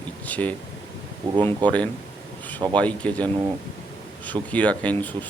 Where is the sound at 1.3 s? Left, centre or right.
Centre.